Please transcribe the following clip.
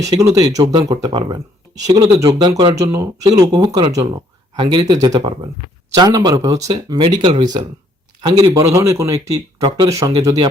সেগুলোতে যোগদান করতে পারবেন। সেগুলোতে যোগদান করার জন্য, সেগুলো উপভোগ করার জন্য হাঙ্গেরিতে যেতে পারবেন। 4 নম্বর উপায় হচ্ছে মেডিকেল রিজন। হাঙ্গেরি বড় ধরনের কোনো একটি ডক্টরের সঙ্গে যদি